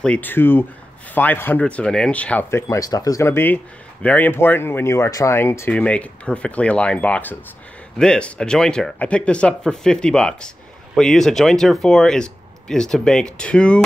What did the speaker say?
2 500ths of an inch how thick my stuff is going to be. Very important when you are trying to make perfectly aligned boxes. This, a jointer. I picked this up for 50 bucks. What you use a jointer for is to make two